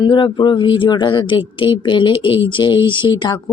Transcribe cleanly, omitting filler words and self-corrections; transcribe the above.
বন্ধুরা, পুরো ভিডিওটা তো দেখতেই পেলে। এই যে এই সেই ঠাকুর।